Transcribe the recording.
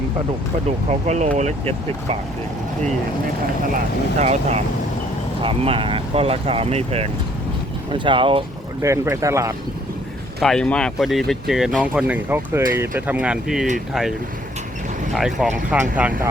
ปลาดุกปลาดุกเขาก็โลละ70 บาทเองที่แม่ค้าตลาดเมื่อเช้าถามมาก็ราคาไม่แพง เมื่อเช้าเดินไปตลาด ไกลมากพอดีไปเจอน้องคนหนึ่งเขาเคยไปทำงานที่ไทย ขายของข้างทาง